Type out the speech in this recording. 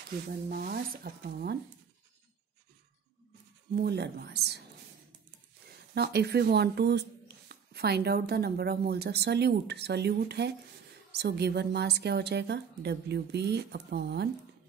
Given mass upon molar mass. Now if we want to find out the number of moles of solute, solute है, so given mass क्या हो जाएगा? WB upon